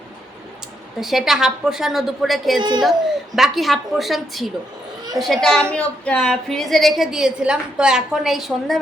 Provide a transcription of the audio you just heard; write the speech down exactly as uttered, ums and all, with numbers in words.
তো সেটা half portion ও দুপুরে খেয়েছিল, বাকি হাফ পোর্শন ছিল, তো সেটা আমি ফ্রিজে রেখে দিয়েছিলাম। তো এখন এই সন্ধ্যা।